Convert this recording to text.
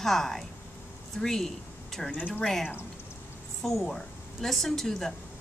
High. 3, turn it around. 4, listen to the